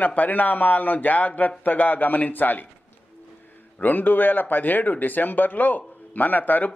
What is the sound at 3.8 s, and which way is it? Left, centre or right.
Speech, left.